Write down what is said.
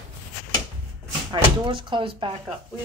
All right, doors closed back up. We